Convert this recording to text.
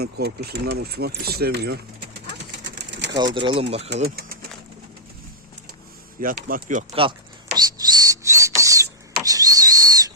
Korkusundan uçmak istemiyor. Kaldıralım bakalım. Yatmak yok. Kalk.